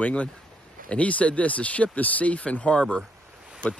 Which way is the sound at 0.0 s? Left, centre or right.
Left.